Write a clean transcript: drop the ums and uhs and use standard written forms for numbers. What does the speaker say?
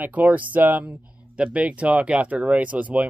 Of course, the big talk after the race was William